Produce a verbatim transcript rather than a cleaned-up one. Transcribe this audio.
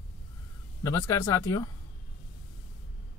नमस्कार साथियों।